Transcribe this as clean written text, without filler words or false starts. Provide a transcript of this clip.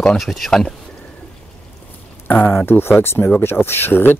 Gar nicht richtig ran. Du folgst mir wirklich auf Schritt.